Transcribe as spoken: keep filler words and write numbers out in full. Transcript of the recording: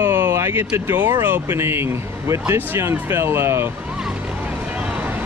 Oh, I get the door opening with this young fellow.